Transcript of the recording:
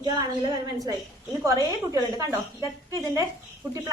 കുട്ടികളാണെന്നുള്ള കാര്യം മനസ്സിലായി. ഇനി കുറേ കുട്ടികളുണ്ട് കണ്ടോ. ഇതൊക്കെ ഇതിന്റെ കുട്ടി.